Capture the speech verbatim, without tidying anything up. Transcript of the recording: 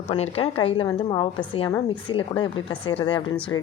பண்ணியிருக்கேன். கையில் வந்து மாவு பிசையாமல் மிக்சியில் கூட எப்படி பிசைகிறது அப்படின்னு சொல்லி.